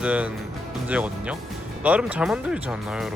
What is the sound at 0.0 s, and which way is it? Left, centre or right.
Speech, centre.